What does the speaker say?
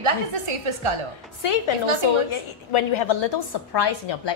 Black is the safest color. Safe, and also when you have a little surprise in your black.